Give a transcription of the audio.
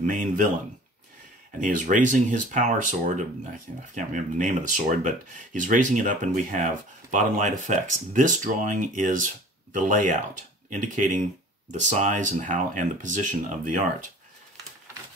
Main villain. And he is raising his power sword. I can't remember the name of the sword, but he's raising it up, and we have bottom light effects. This drawing is the layout, indicating the size and how and the position of the art.